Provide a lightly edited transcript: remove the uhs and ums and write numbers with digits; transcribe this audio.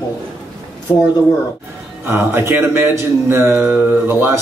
For the world. I can't imagine the last